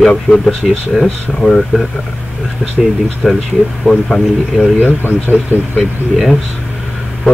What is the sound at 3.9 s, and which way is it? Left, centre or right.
Speech, centre.